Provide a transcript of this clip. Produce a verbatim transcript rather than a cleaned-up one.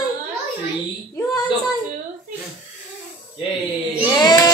Three. You Go. answer. Two, three. Yay! Yay!